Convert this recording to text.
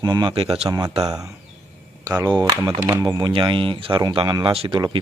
memakai kacamata. Kalau teman-teman mempunyai sarung tangan las itu lebih